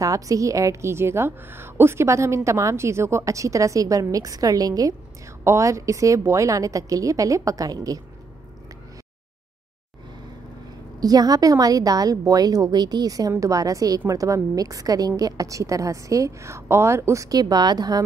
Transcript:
हिसाब से ही ऐड कीजिएगा। उसके बाद हम इन तमाम चीज़ों को अच्छी तरह से एक बार मिक्स कर लेंगे और इसे बॉयल आने तक के लिए पहले पकाएंगे। यहाँ पे हमारी दाल बॉईल हो गई थी, इसे हम दोबारा से एक मरतबा मिक्स करेंगे अच्छी तरह से और उसके बाद हम।